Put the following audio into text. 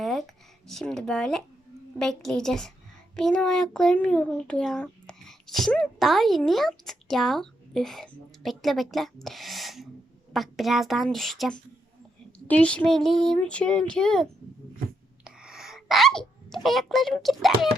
Şimdi böyle bekleyeceğiz. Benim ayaklarım yoruldu ya. Şimdi daha yeni yaptık ya. Üf. Bekle bekle. Bak birazdan düşeceğim. Düşmeliyim çünkü. Ay, ayaklarım gitti.